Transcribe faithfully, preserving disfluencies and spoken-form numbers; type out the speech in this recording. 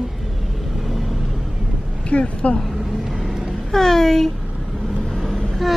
Careful. Hi. Hi.